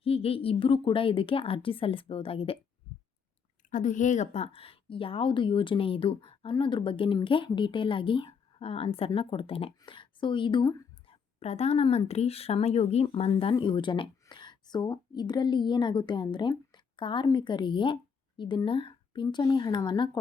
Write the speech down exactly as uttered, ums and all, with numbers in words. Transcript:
ಹೀಗೆ ಇಬ್ಬರು ಕೂಡ ಇದಕ್ಕೆ ಅರ್ಜಿ ಸಲ್ಲಿಸ್ಬೋದಾಗಿದೆ. ಅದು ಹೇಗಪ್ಪ, ಯಾವುದು ಯೋಜನೆ ಇದು ಅನ್ನೋದ್ರ ಬಗ್ಗೆ ನಿಮಗೆ ಡೀಟೇಲಾಗಿ ಆನ್ಸರ್ನ ಕೊಡ್ತೇನೆ. ಸೊ ಇದು ಪ್ರಧಾನಮಂತ್ರಿ ಶ್ರಮಯೋಗಿ ಮನ್ಧನ್ ಯೋಜನೆ. ಸೊ ಇದರಲ್ಲಿ ಏನಾಗುತ್ತೆ ಅಂದರೆ, ಕಾರ್ಮಿಕರಿಗೆ ಇದನ್ನು ಪಿಂಚಣಿ ಹಣವನ್ನು.